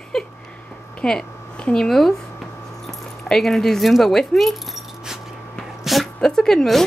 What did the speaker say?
Can you move? Are you going to do Zumba with me? That's a good move.